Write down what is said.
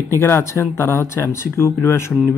Technical আছেন তারা হচ্ছে এমসিকিউ প্রিপারেশন।